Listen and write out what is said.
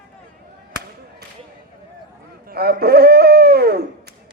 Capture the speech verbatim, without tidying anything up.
అబ్బో.